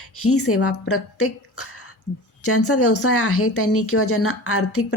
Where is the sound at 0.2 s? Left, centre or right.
Left.